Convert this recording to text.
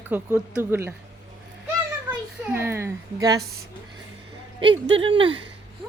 কত্তুগুলা। হ্যাঁ, গাছ এই ধরো না।